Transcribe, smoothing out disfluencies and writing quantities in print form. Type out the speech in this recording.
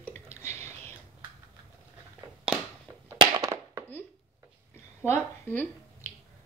What? Mm-hmm.